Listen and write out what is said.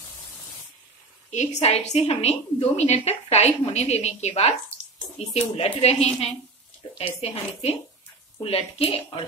एक साइड से हमने 2 मिनट तक फ्राई होने देने के बाद इसे उलट रहे हैं। तो ऐसे हम इसे उलट के और